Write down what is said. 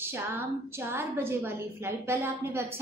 शाम 4 बजे वाली फ्लाइट, पहले आपने वेबसाइट।